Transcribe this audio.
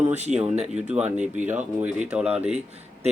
လုံးရှိရုံနဲ့ YouTube ကနေပြီးတော့ငွေလေးဒေါ်လာလေး။